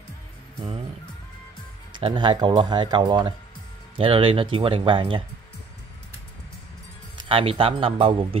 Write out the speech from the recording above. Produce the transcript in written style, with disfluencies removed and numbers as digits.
Ừ. Đánh hai cầu loa này. Nhảy rồi đi nó chuyển qua đèn vàng nha. 28 năm bao gồm.